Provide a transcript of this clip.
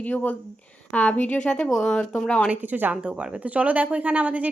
ভিডিওর সাথে তোমরা অনেক কিছু জানতেও পারবে। তো চলো দেখো এখানে আমাদের যে